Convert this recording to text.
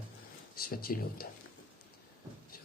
святі люди.